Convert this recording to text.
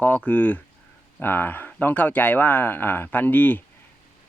ก็คือ ต้องเข้าใจว่าพันธุ์ดี